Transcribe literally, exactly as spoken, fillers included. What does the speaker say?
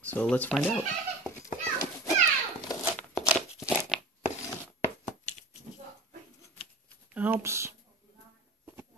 So let's find out. Alps.